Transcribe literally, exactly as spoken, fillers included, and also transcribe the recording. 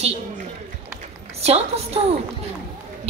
ショートストップ。